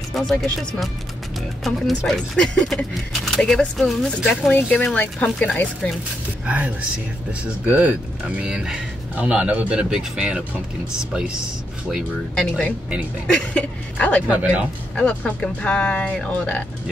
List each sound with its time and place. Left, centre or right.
0.1 s speech: centre
4.5 s speech: centre
6.4 s speech: centre
12.4 s speech: centre
14.2 s speech: centre
15.0 s speech: centre